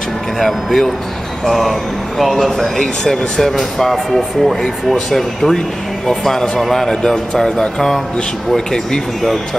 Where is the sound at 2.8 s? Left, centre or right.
Centre.